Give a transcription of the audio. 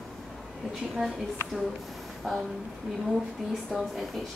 The treatment is to remove these stones and etch.